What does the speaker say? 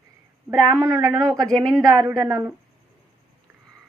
బ్రాహ్మణుడను, ఒక జమీందారుడనను.